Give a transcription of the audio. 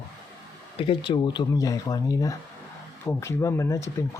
ปิกาจูตัวมันใหญ่กว่านี้นะ ผมคิดว่ามันน่าจะเป็น